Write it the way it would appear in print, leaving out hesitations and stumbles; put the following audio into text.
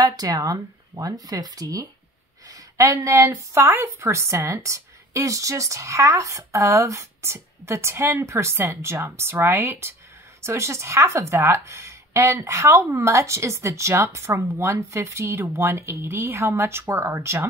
That down, 150. And then 5% is just half of the 10% jumps, right? So it's just half of that. And how much is the jump from 150 to 180? How much were our jumps?